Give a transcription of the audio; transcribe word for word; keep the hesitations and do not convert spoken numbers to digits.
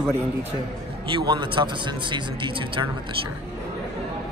Everybody in D two. You won the toughest in-season D two tournament this year.